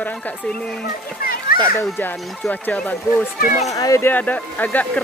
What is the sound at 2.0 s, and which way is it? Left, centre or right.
Music, left.